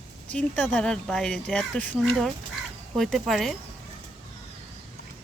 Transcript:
চিন্তাধারার বাইরে যে এত সুন্দর হইতে পারে।